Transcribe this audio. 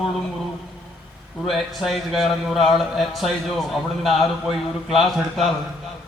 ഒരു എക്സൈസ് കയറുന്ന ഒരാൾ എക്സൈസോ അവിടെ നിന്ന് ആര് പോയി ഒരു ക്ലാസ് എടുത്താൽ.